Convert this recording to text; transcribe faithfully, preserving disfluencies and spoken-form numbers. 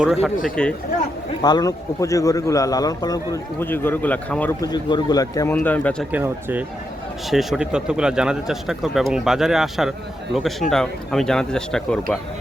গরুর হাট থেকে পালন উপযোগী গরুগুলা, লালন পালন উপযোগী গরুগুলা, খামার উপযোগী গরুগুলা কেমন দামে বেচা কেনা হচ্ছে সেই সঠিক তথ্যগুলো জানাতে চেষ্টা করবো এবং বাজারে আসার লোকেশনটা আমি জানাতে চেষ্টা করব।